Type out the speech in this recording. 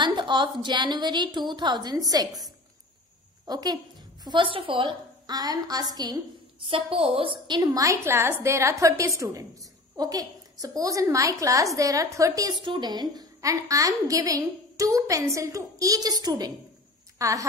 Month of January 2006. Okay, first of all, I am asking, suppose in my class there are 30 students. Okay, suppose in my class there are 30 students and I am giving 2 pencil to each student. I